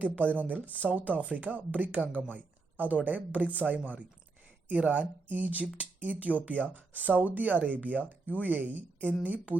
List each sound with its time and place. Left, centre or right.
0.3 s speech: right